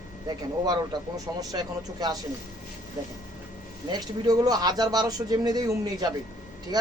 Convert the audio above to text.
দেখেন ওভারঅলটা কোনো সমস্যা এখনো চোখে আসেনি। দেখেন নেক্সট ভিডিওগুলো 1000-1200 যেমনি দিই অমনি যাবে, ঠিক আছে।